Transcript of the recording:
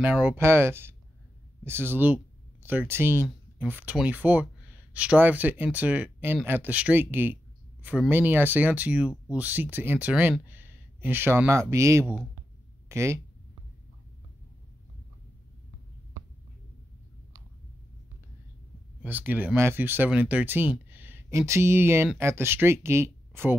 Narrow path. This is Luke 13 and 24. Strive to enter in at the strait gate, for many, I say unto you, will seek to enter in and shall not be able. Okay. Let's get it. Matthew 7 and 13. Enter ye in at the strait gate, for